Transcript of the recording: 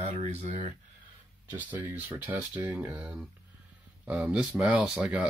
Batteries there, just to use for testing. And this mouse I got